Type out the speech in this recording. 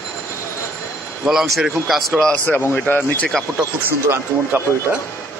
গলা অংশে এরকম কাজ করা আছে এবং এটা নিচে কাপড়টা খুব সুন্দর আনকমন কাপড় এটা।